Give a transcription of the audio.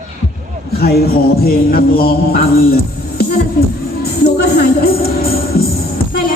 ใครขอเพลงนักร้องตันเลย นั่นน่ะสิหนูก็หายอยู่เอ๊ะได้แล้ว